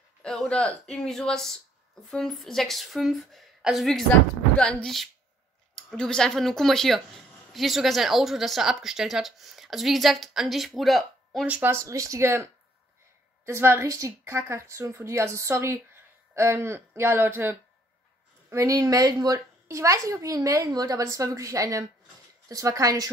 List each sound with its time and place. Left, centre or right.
0.5 s speech: centre
11.6 s a woman's voice: right
13.5 s a woman's voice: right
18.5 s a woman's voice: right